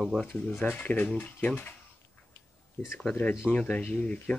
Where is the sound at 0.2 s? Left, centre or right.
Centre.